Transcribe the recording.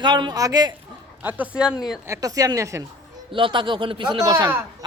খাওয়ার আগে একটা চেয়ার নিয়ে আসেন, লতাকে ওখানে পিছনে বসান।